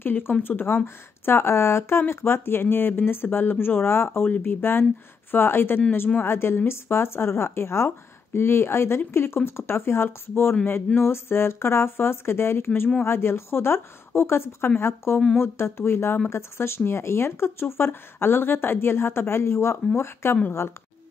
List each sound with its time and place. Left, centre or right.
0.0 s a woman's voice: left